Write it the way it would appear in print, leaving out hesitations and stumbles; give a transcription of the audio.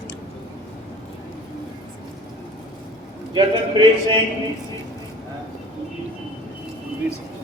Jatanpreet Singh.